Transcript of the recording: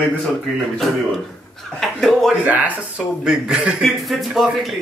Like this or Krillin, which one do you want? I don't want His ass is so big. It fits perfectly.